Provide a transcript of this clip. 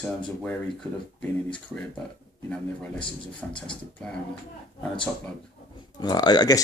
Terms of where he could have been in his career, but nevertheless, he was a fantastic player and a top bloke. Well, I guess.